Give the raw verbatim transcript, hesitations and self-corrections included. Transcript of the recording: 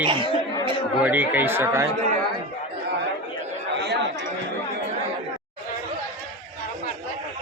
ઘોડી કહી શકાય.